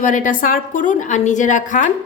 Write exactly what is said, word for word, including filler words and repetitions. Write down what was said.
এবার এটা সার্ভ করুন আর নিজেরা খান।